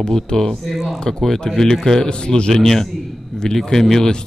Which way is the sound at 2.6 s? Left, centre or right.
Centre.